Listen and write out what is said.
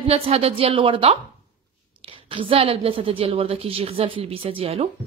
البنات هذا ديال الورده غزاله البنات، هذا ديال الورده كيجي غزال في اللبسه ديالو.